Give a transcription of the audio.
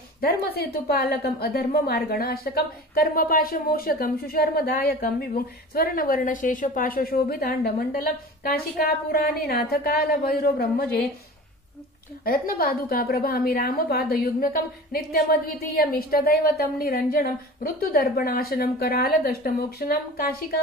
धर्मसेतुपालकम् अधर्ममार्गणाशकं कर्मपाशमोषकं सुशर्मदायकं विभुं स्वर्णवर्णशेषपाशशोभिताण्डमण्डलं काशिकापुराणिनाथ Kalbhairav ब्रह्मजे रत्नपादुका प्रभामि रामपादयुग्मकं नित्यमद्वितीयमिष्टदैवतं निरञ्जनं मृत्युदर्पणाशनं करालदष्टमोक्षणं Kashika.